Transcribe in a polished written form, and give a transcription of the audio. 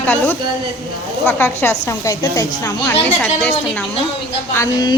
కలు వకాక్షాశ్రమంకి అయితే తెచ్చినాము. అన్నీ సర్దేస్తున్నాము.